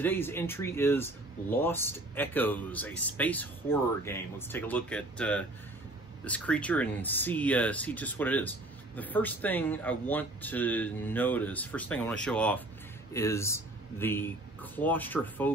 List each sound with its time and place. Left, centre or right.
0.0 s speech: centre